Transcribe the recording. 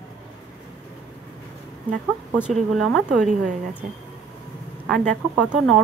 দেখো কচুরিগুলো আমার তৈরি হয়ে গেছে। আর দেখো কত নরম।